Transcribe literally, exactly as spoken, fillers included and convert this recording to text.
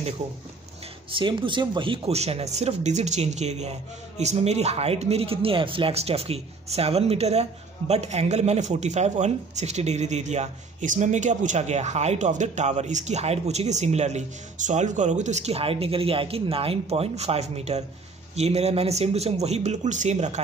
देखो same to same वही question है, सिर्फ डिजिट चेंज किए गए हैं। इसमें मेरी हाइट मेरी कितनी है फ्लैग स्टाफ की, सेवन मीटर है, बट एंगल मैंने forty five और सिक्सटी डिग्री दे दिया। इसमें मैं क्या पूछा गया, height of the tower, इसकी हाइट पूछेगी। सिमिलरली सॉल्व करोगे तो इसकी हाइट निकल के आएगी nine point five metre. ये मेरा मैंने same to same वही बिल्कुल सेम रखा।